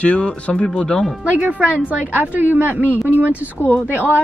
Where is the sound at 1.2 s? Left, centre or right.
Right.